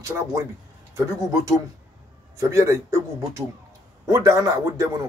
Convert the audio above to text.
Nkyɛn aboɔ no bi, fa bi gu bɔtɔm, fa bi yɛ dɛ egu bɔtɔm. Wo dan no a woda mu no.